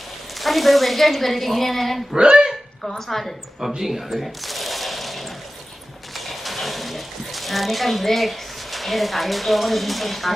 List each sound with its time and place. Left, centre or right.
0.4 s a woman's voice: centre
2.1 s speech: right
3.1 s a woman's voice: centre
3.8 s shuffling cards: centre
6.1 s a sound: centre